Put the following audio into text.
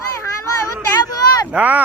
500 มันแต่เพื่อน